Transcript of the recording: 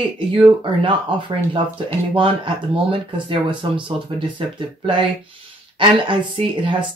You are not offering love to anyone at the moment because there was some sort of a deceptive play. And I see it has